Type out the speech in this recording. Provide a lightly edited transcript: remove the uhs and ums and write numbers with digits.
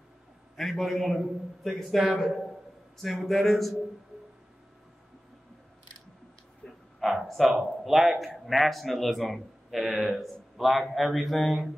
Anybody want to take a stab at saying what that is? All right, so black nationalism is black everything.